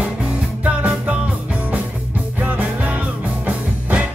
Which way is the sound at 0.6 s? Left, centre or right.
Right.